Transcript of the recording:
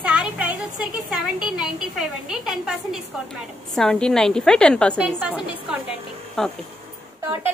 Sari price వచ్చేసరికి 1795 అండి. 10% discount madam. 1795, 10% 10% discount అండి. ఓకే. టోటల్.